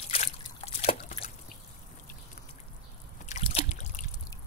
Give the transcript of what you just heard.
(no speech)